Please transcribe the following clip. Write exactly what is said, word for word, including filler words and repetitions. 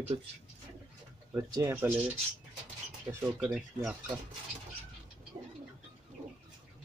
कुछ बच्चे हैं पले हुए, तो शौक करें इसकी आँख का।